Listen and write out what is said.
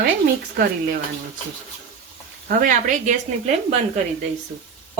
હવે મિક્સ કરી લેવાનું છે. હવે આપણે ગેસની ફ્લેમ બંધ કરી દઈશું.